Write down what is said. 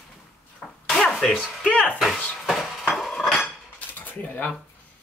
¿Qué haces? ¿Qué haces? Está fría ya.